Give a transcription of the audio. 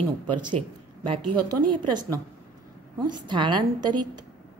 ઉપર છે. બાકી હતો ને એ પ્રશ્ન. સ્થળાંતરિત.